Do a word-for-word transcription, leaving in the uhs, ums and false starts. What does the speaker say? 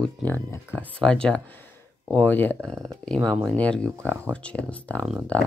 Ljutnja, neka svađa. Ovdje e, imamo energiju koja hoće jednostavno da